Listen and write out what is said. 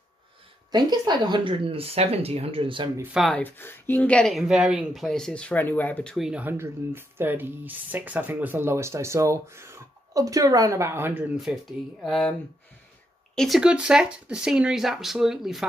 I think it's like 170, 175. You can get it in varying places for anywhere between 136, I think was the lowest I saw, up to around about 150. It's a good set. The scenery is absolutely